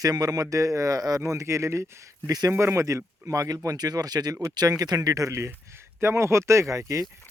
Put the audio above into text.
डिसेंबरमध्ये नोंद केलेली डिसेंबरमधील मागील 25 वर्षातील उच्चांकी थंडी ठरली आहे. त्यामुळं होतं आहे काय की.